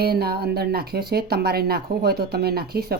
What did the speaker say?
અંદર નાખ્યો છે. તમારે નાખવું હોય તો તમે નાખી શકો.